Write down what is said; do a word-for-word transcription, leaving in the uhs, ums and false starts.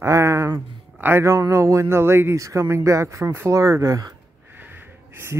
Um, I don't know when the lady's coming back from Florida. She